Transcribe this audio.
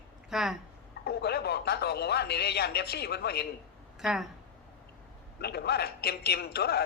ค่ะ กูก็เลยบอกตัดออกเมื่อวานนี่เลยย่าน FC เพิ่นบ่เห็น ค่ะ มันก็มาเต็มๆตัว